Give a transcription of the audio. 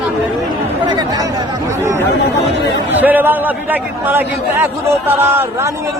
শেরে বাংলা বিটাকিটপাড়া কিন্তু এখনো তারা রানিং এর।